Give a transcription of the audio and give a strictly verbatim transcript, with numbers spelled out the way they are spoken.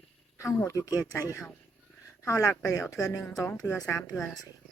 เรารู้อยู่แก่ใจเรา เรารักไปแล้วเทื่อหนึ่ง สองเทื่อ สามเทื่อจั่งซี้.